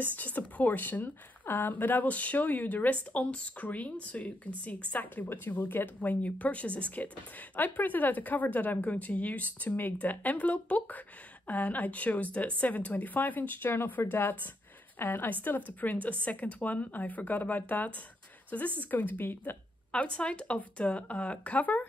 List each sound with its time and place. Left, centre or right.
0.0 s a woman's voice: left
19.9 s speech: left